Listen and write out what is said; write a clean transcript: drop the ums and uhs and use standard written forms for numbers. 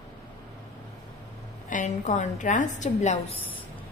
And contrast blouse.